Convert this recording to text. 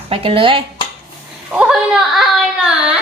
ไปกันเลย โอ้ยน่าอายนะ